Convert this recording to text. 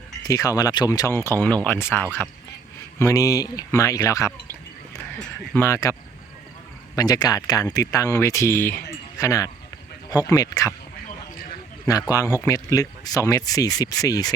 ที่เข้ามารับชมช่องของหน่งออนซาวครับ มื้อนี้มาอีกแล้วครับ มากับบรรยากาศการติดตั้งเวทีขนาด 6 เมตรครับ หน้ากว้าง 6 เมตร ลึก 2 เมตร 44